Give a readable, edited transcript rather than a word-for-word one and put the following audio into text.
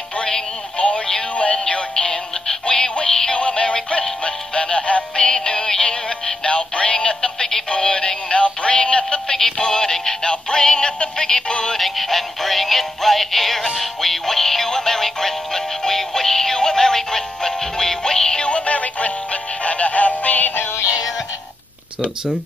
Bring for you and your kin. We wish you a Merry Christmas and a Happy New Year. Now bring us some figgy pudding. Now bring us some figgy pudding. Now bring us some figgy pudding and bring it right here. We wish you a Merry Christmas. We wish you a Merry Christmas. We wish you a Merry Christmas and a Happy New Year. So that's him.